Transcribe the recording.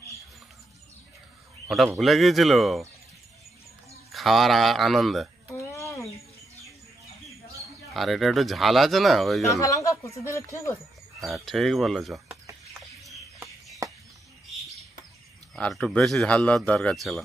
ওটা ভুলে গিয়েছিল খাওয়ার আনন্দে। আর এটা একটু ঝাল আছে না, ওই জন্য। কাঁচা লঙ্কা কুচি দিলে ঠিক হতো। হ্যাঁ ঠিক বলেছো, আর একটু বেশি ঝাল দেওয়ার দরকার ছিল।